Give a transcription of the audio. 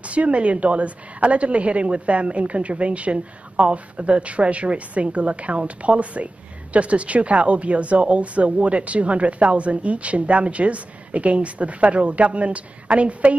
$2 million, allegedly hitting with them in contravention of the Treasury single account policy. Justice Chuka Obiozor also awarded 200,000 each in damages against the federal government and in favor